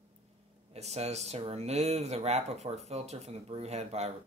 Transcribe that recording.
It says to remove the Rapiport filter from the brew head by